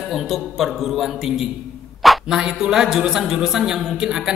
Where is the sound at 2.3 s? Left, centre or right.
Centre.